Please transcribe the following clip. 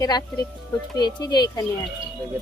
রাত্রে খোঁজ পেয়েছি যে এখানে আছে।